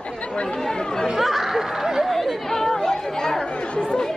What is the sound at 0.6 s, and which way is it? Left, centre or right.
Chatter, left.